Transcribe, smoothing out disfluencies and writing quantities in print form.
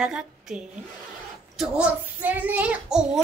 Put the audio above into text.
ගත්තේ. දෝසනේ.